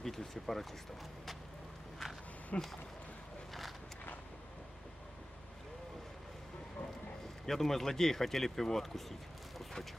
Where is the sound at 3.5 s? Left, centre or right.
Centre.